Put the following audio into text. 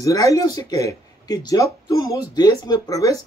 इजरायलियों से कहे कि जब तुम उस देश में प्रवेश।